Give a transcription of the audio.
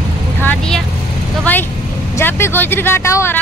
उठा दिया। तो भाई जब भी गुजरी घाट आओ।